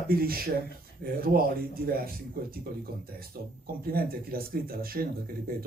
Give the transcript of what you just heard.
Stabilisce ruoli diversi in quel tipo di contesto. Complimenti a chi l'ha scritta la scena, perché ripeto,